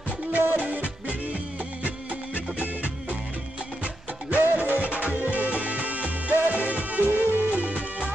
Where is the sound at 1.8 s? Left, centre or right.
Right.